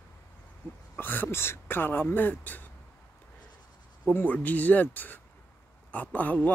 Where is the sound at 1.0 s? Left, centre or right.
Left.